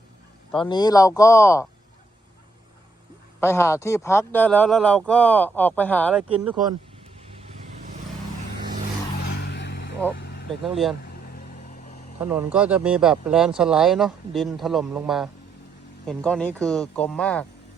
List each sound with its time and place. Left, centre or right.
0.5 s speech: centre
3.4 s speech: centre
6.4 s speech: centre
7.3 s vehicle: centre
9.2 s vehicle: left
10.6 s speech: centre
11.0 s vehicle: left
12.2 s speech: centre